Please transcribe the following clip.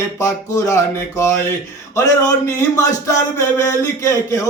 পাক কোরআনে কয়। ওরে রনি মাস্টার ভেবে লিখে কেহ।